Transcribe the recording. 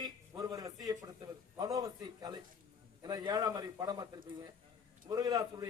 ஒருவர் வசியப்படுத்துவது மனோவசி கலை. ஏன்னா ஏழாம் அறிவு படம் பார்த்திருப்பீங்க. முருகதாசுடைய.